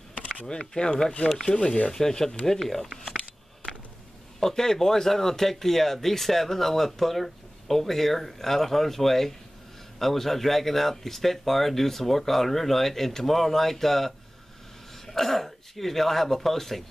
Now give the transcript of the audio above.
We're going to camera back to yours truly here. Finish up the video. Okay, boys, I'm going to take the D7. I'm going to put her over here out of harm's way. I was dragging out the Spitfire and do some work on her tonight. And tomorrow night, excuse me, I'll have a posting.